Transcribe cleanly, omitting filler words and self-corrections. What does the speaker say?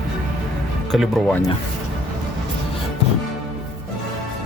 Калібрування.